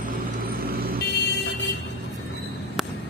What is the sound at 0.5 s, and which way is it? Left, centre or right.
Vehicle, right.